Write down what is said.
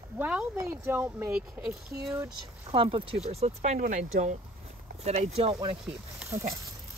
While they don't make a huge clump of tubers, let's find one that I don't want to keep. Okay.